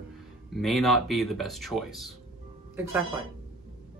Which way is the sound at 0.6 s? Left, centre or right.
Centre.